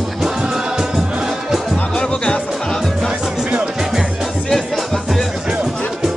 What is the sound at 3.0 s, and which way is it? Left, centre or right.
Music, centre.